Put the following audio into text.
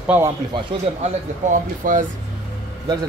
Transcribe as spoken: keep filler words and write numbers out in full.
Power amplifier. Show them, Alex, the power amplifiers. That is.